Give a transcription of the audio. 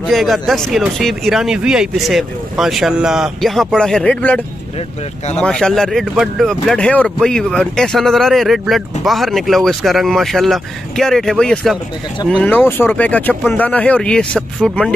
जाएगा 10 किलो सेब, ईरानी VIP सेब माशाल्लाह। यहाँ पड़ा है रेड ब्लड, माशाल्लाह रेड ब्लड है और भाई ऐसा नजर आ रहा है रेड ब्लड बाहर निकला हुआ इसका रंग माशाल्लाह। क्या रेट है भाई इसका? 900 रुपए का 56 दाना है। और ये सब फ्रूट मंडी।